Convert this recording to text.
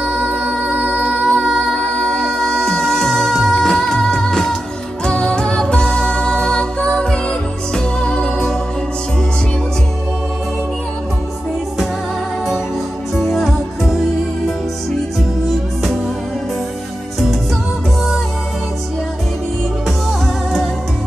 阿爸讲人生，亲像一领风西衫，拆开是一捆线，一组伙才会美满。